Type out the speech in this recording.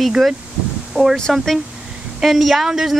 Be good or something. And the Islanders in